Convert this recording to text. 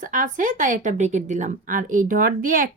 আছে তাই একটা ব্রেকেট দিলাম, আর এই ডট দিয়ে।